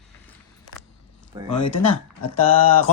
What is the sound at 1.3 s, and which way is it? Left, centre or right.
Speech, centre.